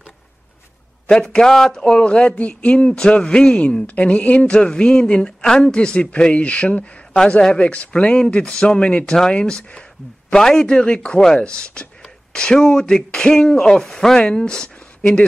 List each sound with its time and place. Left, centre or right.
1.1 s a woman's voice: centre